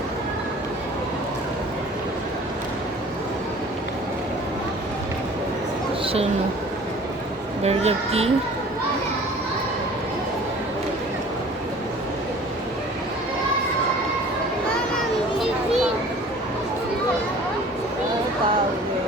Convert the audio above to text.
Sono Burger King.